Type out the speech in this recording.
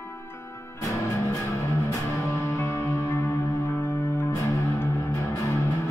(no speech)